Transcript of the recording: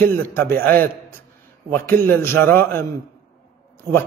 كل التبعات وكل الجرائم.